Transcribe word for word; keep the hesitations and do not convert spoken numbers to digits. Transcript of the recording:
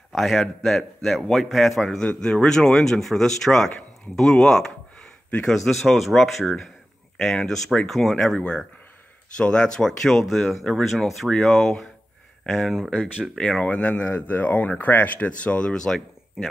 I had that, that white Pathfinder, the, the original engine for this truck blew up because this hose ruptured and just sprayed coolant everywhere. So that's what killed the original three oh, and you know, and then the, the owner crashed it. So there was like, you